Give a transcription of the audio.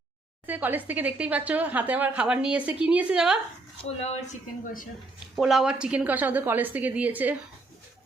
College থেকে দেখতেই পাচ্ছ হাতে আবার খাবার নিয়ে এসে, কি নিয়ে এসে যাওয়া? পোলাও আর চিকেন কষা। পোলাও আর চিকেন কষা ওদের কলেজ থেকে দিয়েছে।